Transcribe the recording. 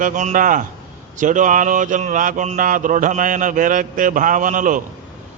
కలగకుండా, చెడు ఆలోచనలు రాకుండా దృఢమైన విరక్తి భావనలు.